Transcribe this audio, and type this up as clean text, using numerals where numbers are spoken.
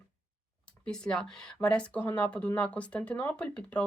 Після варязького нападу на Константинополь під